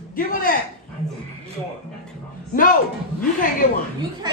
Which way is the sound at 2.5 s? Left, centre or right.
Left.